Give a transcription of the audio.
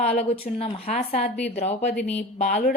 పాలగుచున్న మహాసాధ్వి ద్రౌపదిని బాలుడ.